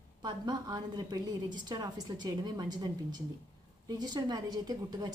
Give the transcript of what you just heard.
పద్మ ఆనంద్ల పెళ్లి రిజిస్టర్ ఆఫీస్లో చేయడమే మంచిదనిపించింది. రిజిస్టర్ మ్యారేజ్ అయితే గుట్టుగా.